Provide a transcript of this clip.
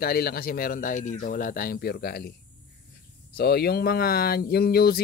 Cali lang kasi meron tayo dito, wala tayong pure Cali. So yung New